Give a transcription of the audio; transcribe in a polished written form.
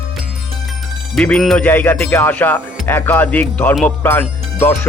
বিভিন্ন জায়গা থেকে আসা একাধিক ধর্মপ্রাণ দর্শক।